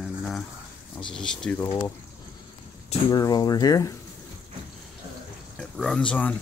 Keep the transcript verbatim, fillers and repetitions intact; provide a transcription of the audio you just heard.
And uh, I'll just do the whole tour while we're here. It runs on.